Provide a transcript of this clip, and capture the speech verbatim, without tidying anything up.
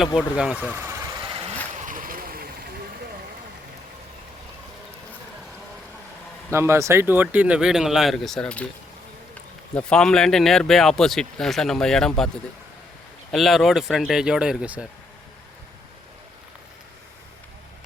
போட்டிருக்காங்க சார். நம்ம சைட்டு ஒட்டி இந்த வீடுங்கள்லாம் இருக்குது சார். அப்படியே இந்த farm land near by opposite தான் சார் நம்ம இடம் பார்த்தது. எல்லா ரோடு ஃப்ரண்டேஜோடு இருக்குது சார்.